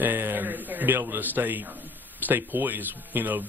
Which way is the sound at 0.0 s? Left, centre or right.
Right.